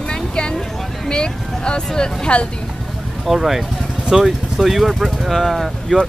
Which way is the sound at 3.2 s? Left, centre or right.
Centre.